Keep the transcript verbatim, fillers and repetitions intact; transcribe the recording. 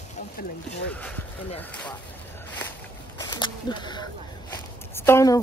I'm feeling great in that spot. Stoner.